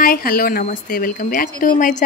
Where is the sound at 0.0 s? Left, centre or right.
Left.